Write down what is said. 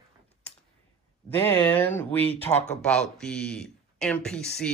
Then we talk about the MPC.